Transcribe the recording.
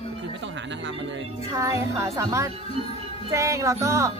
คือไม่ต้องหานางรำมาเลย ใช่ค่ะ สามารถ แจ้งแล้วก็